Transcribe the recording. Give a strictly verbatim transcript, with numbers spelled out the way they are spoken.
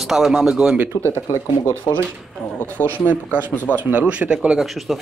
Stałe mamy gołębie tutaj, tak lekko mogę otworzyć. O, otwórzmy, pokażmy, zobaczmy. Na rusz się tutaj kolega Krzysztof.